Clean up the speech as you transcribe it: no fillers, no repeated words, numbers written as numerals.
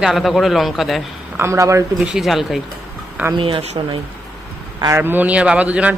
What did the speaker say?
আলাদা করে লঙ্কা দেয়, আমরা আবার একটু বেশি ঝাল খাই, আমি আর সোনাই আর মনি আর বাবা দুজনের।